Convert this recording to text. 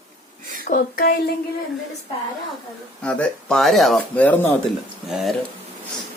കൊക്ക ഇല്ലെങ്കിലും എന്തൊരു സ്പാരോ ആകാലോ. അതെ, പാരയാവാം, വേറൊന്നും ആവത്തില്ല. വേറെ.